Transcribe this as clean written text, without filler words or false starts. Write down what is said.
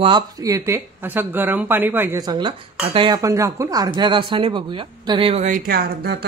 वाफ येते, असं गरम पाणी पाहिजे चांगलं. आता हे आपण झाकून अर्ध्या तासाने बघूया. तर हे बघा, इथे अर्धा तास.